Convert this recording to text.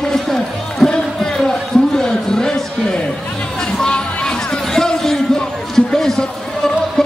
Queste temperature fresche. Ma ascoltarvi ci pensa.